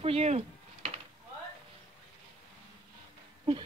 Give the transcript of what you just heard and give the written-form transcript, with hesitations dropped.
For you. What?